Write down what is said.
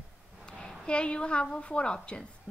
Here you have four options.